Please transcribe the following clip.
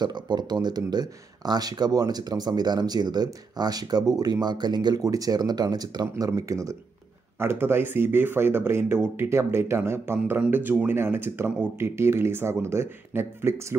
പുറത്തു വന്നിട്ടുണ്ട്. ആഷിഖ് അബു ആണ് ചിത്രം സംവിധാനം ചെയ്യുന്നത്. ആഷിഖ് അബു, റീമ കല്ലിങ്കൽ കൂടി ചേർന്നിട്ടാണ് ചിത്രം നിർമ്മിക്കുന്നത്. അടുത്തതായി CBI 5 the ബ്രെയിന്റെ OTT update ആണ്. 12 ജൂണിനാണ് ചിത്രം OTT റിലീസാകുന്നത്. നെറ്റ്ഫ്ലിക്സിലൂടെ.